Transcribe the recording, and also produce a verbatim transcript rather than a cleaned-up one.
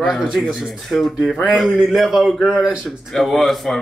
Roscoe Jenkins was too different. I ain't really left old girl. That shit was too That was fun.